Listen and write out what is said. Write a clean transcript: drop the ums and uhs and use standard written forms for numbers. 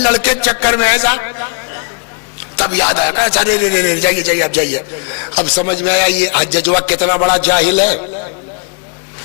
लड़के के चक्कर में ऐसा। तब याद आया, अच्छा रे रे रे, जाइए जाइए आप जाइए। अब समझ में आया ये जजवा कितना बड़ा जाहिल है।